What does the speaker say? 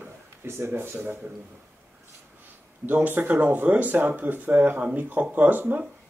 Et c'est vers cela que l'on va. Donc ce que l'on veut, c'est un peu faire un microcosme.